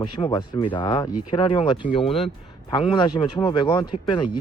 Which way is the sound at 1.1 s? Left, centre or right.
Left.